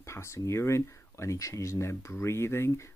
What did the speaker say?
Passing urine, or any change in their breathing.